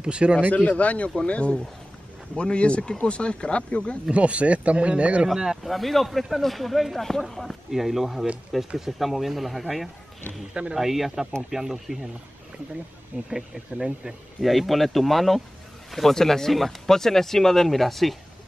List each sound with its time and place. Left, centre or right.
0.0 s speech: right
0.5 s speech: left
4.1 s speech: right
5.6 s speech: centre
13.3 s speech: right
14.4 s speech: centre